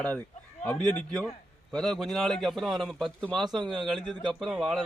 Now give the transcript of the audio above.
ஆடாது, அப்படியே நிற்கும். பிறகு கொஞ்ச நாளைக்கு அப்புறம் நம்ம 10 மாதம் கழிஞ்சதுக்கு அப்புறம் வாழை.